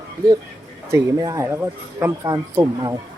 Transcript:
เลือกสีไม่ได้ แล้วก็ทำการสุ่มเอา